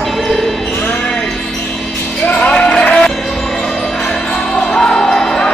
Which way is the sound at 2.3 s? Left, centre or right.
Left.